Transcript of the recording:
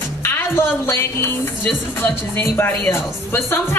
I love leggings just as much as anybody else, but sometimes